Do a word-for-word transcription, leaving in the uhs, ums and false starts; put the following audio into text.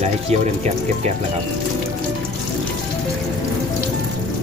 ไหลเคี้ยวเดินแก็บแก็บแก็บแล้วครับ